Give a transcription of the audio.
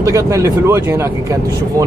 منطقتنا اللي في الوجه هناك إن كان تشوفون.